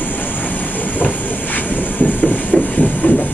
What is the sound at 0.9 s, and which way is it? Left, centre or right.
Train, left.